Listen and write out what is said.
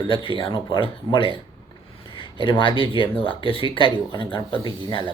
પ્રદક્ષિણાનું ફળ મળે. એટલે મહાદેવજી એમનું વાક્ય સ્વીકાર્યું અને ગણપતિજીના.